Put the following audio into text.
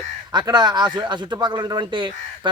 అక్కడ ఆ చుట్టుపక్కల ఉన్నటువంటి.